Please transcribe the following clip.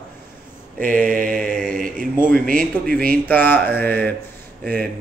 Il movimento diventa